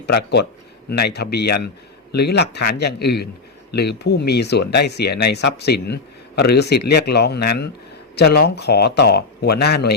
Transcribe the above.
ปรากฏในทะเบียน หรือหลักฐานอย่างอื่น หรือผู้มีส่วนได้เสียในทรัพย์สิน หรือสิทธิเรียกร้องนั้น จะร้องขอต่อหัวหน้าหน่วย